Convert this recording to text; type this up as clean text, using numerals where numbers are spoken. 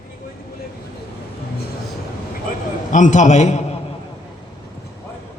Amthabhai.